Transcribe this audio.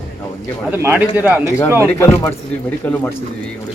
ನಾವು ಹಂಗೆ ಅದು ಮಾಡಿದ್ದೀರಾ. ಈಗ ಮೆಡಿಕಲ್ಲು ಮಾಡಿಸಿದ್ವಿ, ಈಗ ನೋಡಿ.